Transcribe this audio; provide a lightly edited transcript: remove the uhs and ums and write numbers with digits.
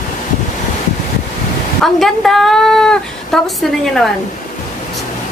Ang ganda! Tapos, tinan niyo naman.